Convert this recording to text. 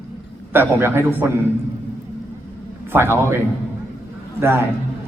แต่ผมอยากให้ทุกคน ฝ่ายเอาเอง ได้